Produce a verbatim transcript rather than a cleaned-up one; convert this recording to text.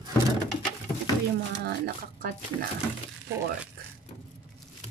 Ito yung mga nakakat na pork.